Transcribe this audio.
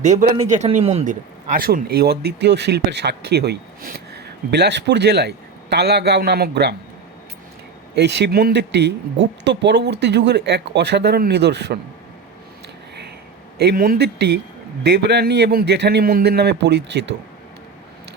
দেবরানী জেঠানি মন্দির। আসুন এই অদ্বিতীয় শিল্পের সাক্ষী হই। বিলাসপুর জেলায় তালাগাঁও নামক গ্রাম। এই শিব মন্দিরটি গুপ্ত পরবর্তী যুগের এক অসাধারণ নিদর্শন। এই মন্দিরটি দেবরানী এবং জেঠানি মন্দির নামে পরিচিত।